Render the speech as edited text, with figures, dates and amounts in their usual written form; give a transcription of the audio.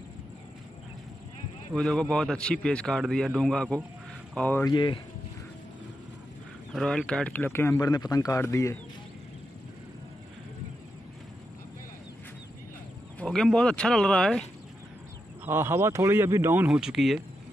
वो देखो बहुत अच्छी पेज काट दिया डोंगा को, और ये royal cat club के मेंबर ने पतंग काट दी है। और गेम बहुत अच्छा चल रहा है। हाँ, हवा थोड़ी अभी डाउन हो चुकी है।